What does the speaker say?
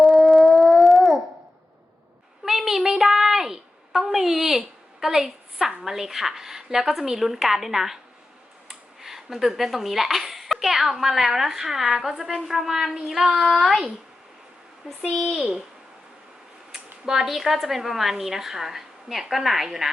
ไม่มีไม่ได้ ต้องมี ก็เลยสั่งมาเลยค่ะ แล้วก็จะมีลุ้นการ์ดด้วยนะ มันตื่นเต้นตรงนี้แหละ แกะออกมาแล้วนะคะ ก็จะเป็นประมาณนี้เลย ดูสิ body ก็จะเป็นประมาณนี้นะคะ เนี่ยก็หนาอยู่นะ